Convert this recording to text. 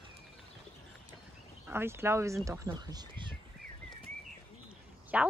Aber ich glaube, wir sind doch noch richtig. Ja.